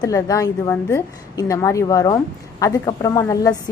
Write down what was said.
தான் இது வந்து இந்த மாதிரி வரும். அதுக்கப்புறமா நல்லா.